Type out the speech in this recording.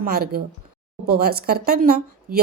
मार्ग. उपवास करताना.